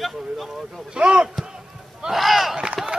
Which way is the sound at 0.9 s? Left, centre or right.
Right.